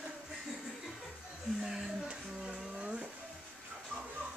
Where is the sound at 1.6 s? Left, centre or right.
Centre.